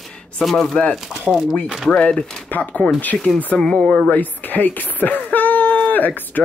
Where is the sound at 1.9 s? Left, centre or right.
Left.